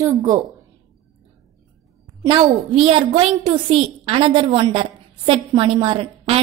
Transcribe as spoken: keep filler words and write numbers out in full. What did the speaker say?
To go. Now we are going to see another wonder, said Manimaran. And